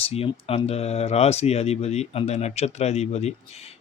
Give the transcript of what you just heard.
அந்த ராசி அதிபதி, அந்த நட்சத்திர அதிபதி.